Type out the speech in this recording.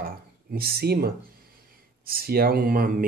Em cima, se há uma